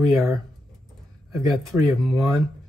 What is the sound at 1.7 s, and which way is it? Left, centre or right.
Speech, centre.